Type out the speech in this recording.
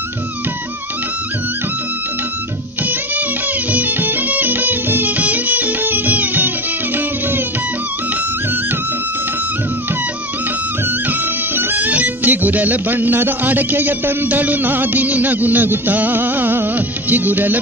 ಚಿಗುರೆಲೆ ಬಣ್ಣದ ಅಡಕೆಯ ತಂದಳು ನಾದಿನಿ ನಗು ನಗುತ್ತಾ, ಚಿಗುರೆಲೆ.